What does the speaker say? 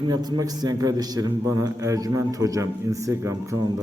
Yaptırmak isteyen kardeşlerim bana Ercüment Hocam Instagram kanalından